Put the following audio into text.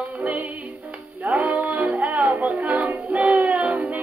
Me. No one ever comes near me.